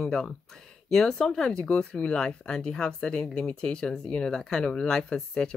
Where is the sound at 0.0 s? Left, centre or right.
Centre.